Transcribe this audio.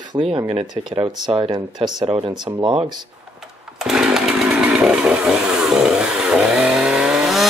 I'm going to take it outside and test it out in some logs.